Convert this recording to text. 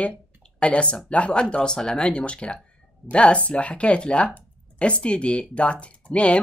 الاسم. لاحظوا أقدر أوصل له، ما عندي مشكلة، بس لو حكيت له std.name.